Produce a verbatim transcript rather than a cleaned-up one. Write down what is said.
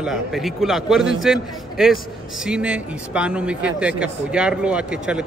La película. Acuérdense, es cine hispano, mi gente, hay que apoyarlo, hay que echarle.